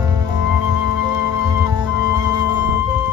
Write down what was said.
(no speech)